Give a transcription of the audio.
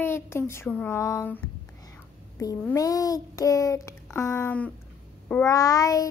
Everything's wrong. We make it right.